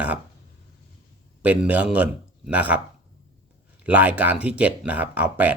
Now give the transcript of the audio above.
นะครับ เป็นเนื้อเงินนะครับ รายการที่ 7 นะครับ เอา